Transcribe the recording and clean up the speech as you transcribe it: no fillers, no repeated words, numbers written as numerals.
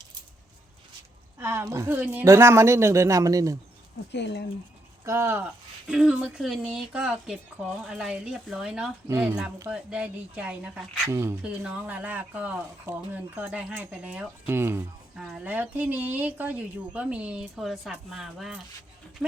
เมื่อคืนนี้ เดินหน้ามานิดนึงเดินหน้ามานิดนึง โอเคแล้วนะ ก็ เมื่อคืนนี้ก็เก็บของอะไรเรียบร้อยเนาะได้ลำก็ได้ดีใจนะคะ อืม คือน้องลาล่าก็ขอเงินก็ได้ให้ไปแล้ว อืม แล้วที่นี้ก็อยู่ๆก็มีโทรศัพท์มาว่า